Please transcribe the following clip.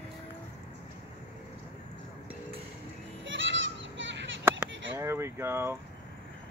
There we go.